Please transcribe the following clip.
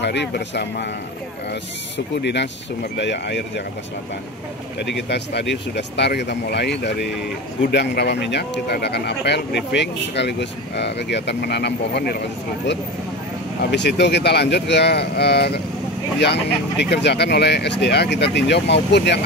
Hari bersama Suku Dinas Sumber Daya Air Jakarta Selatan. Jadi kita tadi sudah start, kita mulai dari gudang Rawaminyak, kita adakan apel, briefing, sekaligus kegiatan menanam pohon di lokasi tersebut. Habis itu kita lanjut ke yang dikerjakan oleh SDA, kita tinjau maupun yang